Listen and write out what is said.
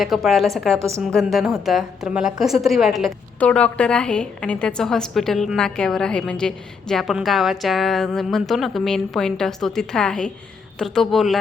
कपाळाला सकाळपासून गंध नव्हता, तर मला कसं तरी वाटलं. तो डॉक्टर आहे आणि त्याचं हॉस्पिटल नाक्यावर आहे, म्हणजे जे आपण गावाच्या म्हणतो ना मेन पॉईंट असतो तिथं आहे. तर तो बोलला.